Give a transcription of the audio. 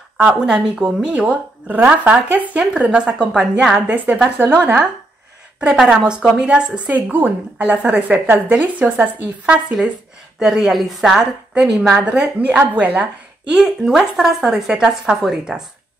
A un amigo mío, Rafa, que siempre nos acompaña desde Barcelona, preparamos comidas según a las recetas deliciosas y fáciles de realizar de mi madre, mi abuela y nuestras recetas favoritas.